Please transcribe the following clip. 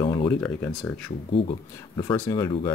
Download it, or you can search through Google. The first thing you're going to do,